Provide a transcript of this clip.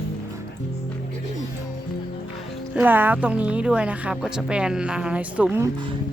แล้วตรงนี้ด้วยนะครับก็จะเป็นในซุ้ม